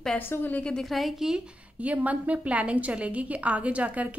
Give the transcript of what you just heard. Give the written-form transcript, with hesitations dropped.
पैसों को लेके दिख रहा है कि ये मंथ में प्लानिंग चलेगी कि आगे जाकर के।